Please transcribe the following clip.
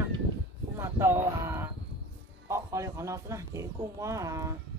Kuv mas tau ob qho li qhov no xwb na, ces kuj muab.